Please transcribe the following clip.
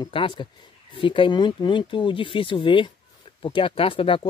Casca, fica aí muito, muito difícil ver, porque a casca da cor.